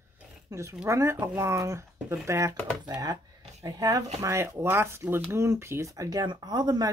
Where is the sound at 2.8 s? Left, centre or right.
Right.